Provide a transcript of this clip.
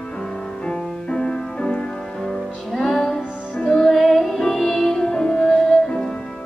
Just the way you look.